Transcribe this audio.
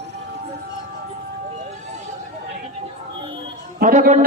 11.